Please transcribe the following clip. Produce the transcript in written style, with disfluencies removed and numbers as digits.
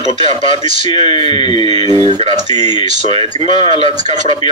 Ποτέ απάντηση γραπτή στο αίτημα, αλλά κάθε φορά.